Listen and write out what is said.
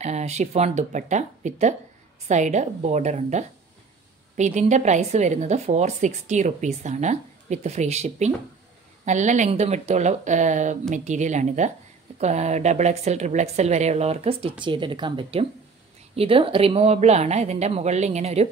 Chiffon dupatta with side border ഉണ്ട്. അപ്പോൾ ഇതിന്റെ പ്രൈസ് വരുന്നത് 460 റുപ്പീസാണ് with free shipping. നല്ല ലെങ്തും വിട്ടുള്ള മെറ്റീരിയലാണിത്. XXL XXXL വരെയുള്ളവർക്ക് stitch ചെയ്തെടുക്കാൻ പറ്റും. ഇത് റിമൂവബിൾ ആണ്. ഇതിന്റെ മുകളിൽ ഇങ്ങനെ ഒരു